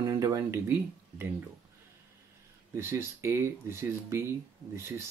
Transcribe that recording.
Dividendo. This is A, this is B, this is